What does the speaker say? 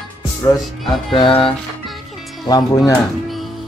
Terus ada lampunya.